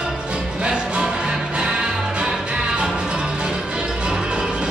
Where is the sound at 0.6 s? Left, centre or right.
Right.